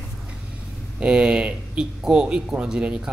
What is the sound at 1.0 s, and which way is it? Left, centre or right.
Speech, centre.